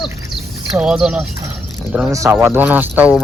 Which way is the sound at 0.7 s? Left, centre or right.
Centre.